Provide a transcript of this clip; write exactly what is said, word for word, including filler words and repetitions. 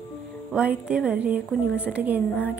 වෛද්‍යවරයෙකු නිවසට ගෙන්වා.